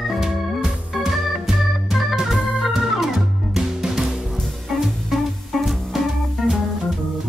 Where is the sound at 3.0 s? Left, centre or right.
Centre.